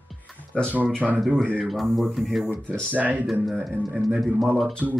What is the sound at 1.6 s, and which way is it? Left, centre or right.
Speech, centre.